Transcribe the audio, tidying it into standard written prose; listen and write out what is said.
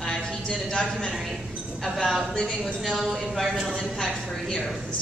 He did a documentary about living with no environmental impact for a year with his